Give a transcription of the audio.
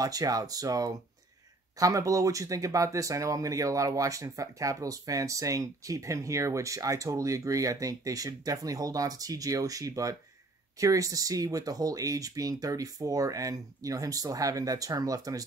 Watch out. So comment below what you think about this. I know I'm going to get a lot of Washington Capitals fans saying keep him here, which I totally agree. I think they should definitely hold on to TJ Oshie, but curious to see with the whole age being 34 and, you know, him still having that term left on his